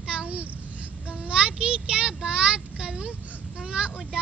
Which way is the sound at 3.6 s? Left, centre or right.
Right.